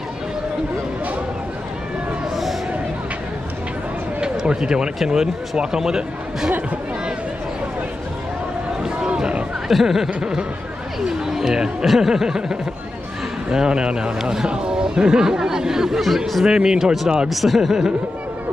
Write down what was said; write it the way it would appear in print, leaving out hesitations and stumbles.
Or you could get one at Kenwood, just walk home with it. No. Yeah. No, no, no, no, no. She's very mean towards dogs.